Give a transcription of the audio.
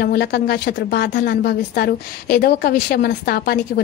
మూలకంగా శత్రు బాధలను అనుభవిస్తారు. ఏదో ఒక విషయం మన స్థాపానికి.